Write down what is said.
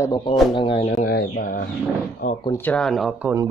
បងប្អូនហ្នឹងហើយហ្នឹងហើយបាទអរគុណច្រើនអរគុណ។